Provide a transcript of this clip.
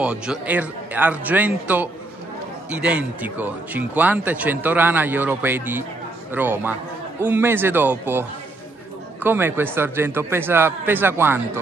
Poggio, argento identico, 50 e 100 rana agli europei di Roma. Un mese dopo, com'è questo argento? Pesa quanto?